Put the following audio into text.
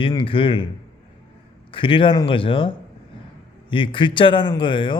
글, 글이라는 거죠. 이 글자라는 거예요.